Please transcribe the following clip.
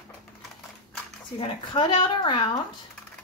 So you're going to cut out around.